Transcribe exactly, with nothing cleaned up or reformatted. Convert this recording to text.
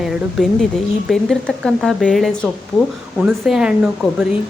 ಎರಡು ಬೆಂದಿದೆ. ಈ ಬೆಂದಿರ್ತಕ್ಕಂತಹ ಬೇಳೆ, ಸೊಪ್ಪು, ಹುಣಸೆ ಹಣ್ಣು, ಕೊಬ್ಬರಿ.